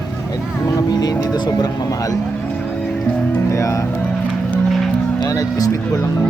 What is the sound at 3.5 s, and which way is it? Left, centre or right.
Speech, left.